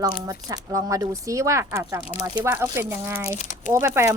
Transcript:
ลองมาดูซิว่าสั่งออกมาซิว่าเอาเป็นยังไง โอ้ไปไป。